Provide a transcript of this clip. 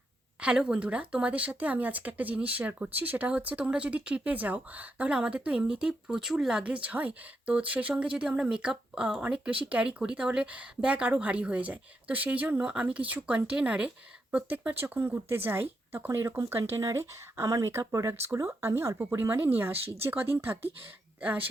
Hello বন্ধুরা, তোমাদের সাথে আমি আজকে একটা জিনিস শেয়ার করছি। সেটা হচ্ছে তোমরা যদি ট্রিপে যাও তাহলে আমাদের তো এমনিতেই প্রচুর লাগেজ হয়, তো সেই সঙ্গে যদি আমরা মেকআপ অনেক বেশি ক্যারি করি তাহলে ব্যাগ আরও ভারী হয়ে যায়। তো সেই জন্য আমি কিছু কন্টেনারে প্রত্যেকবার যখন ঘুরতে যাই তখন এরকম কন্টেনারে আমার মেকআপ প্রোডাক্টসগুলো আমি অল্প পরিমাণে নিয়ে আসি, যে কদিন থাকি।